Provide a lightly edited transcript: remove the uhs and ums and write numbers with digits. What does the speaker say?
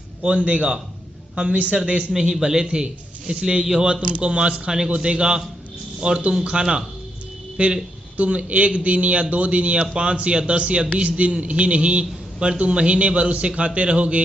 कौन देगा? हम मिस्र देश में ही भले थे। इसलिए यहोवा तुमको मांस खाने को देगा और तुम खाना। फिर तुम एक दिन या 2 दिन या 5 या 10 या 20 दिन ही नहीं, पर तुम महीने भर उसे खाते रहोगे।